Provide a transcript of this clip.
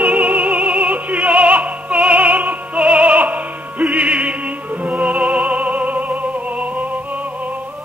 Luce aspersa in.